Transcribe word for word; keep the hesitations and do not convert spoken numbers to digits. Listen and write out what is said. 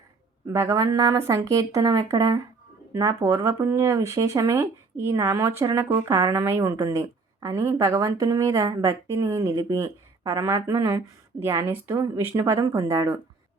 భగవన్నామ సంకీర్తనమెక్కడ? నా పూర్వపుణ్య విశేషమే ఈ నామోచ్చరణకు కారణమై ఉంటుంది అని భగవంతుని మీద భక్తిని నిలిపి పరమాత్మను ధ్యానిస్తూ విష్ణుపదం పొందాడు.